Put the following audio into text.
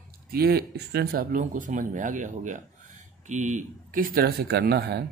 ये स्टूडेंट्स आप लोगों को समझ में आ गया हो गया कि किस तरह से करना है।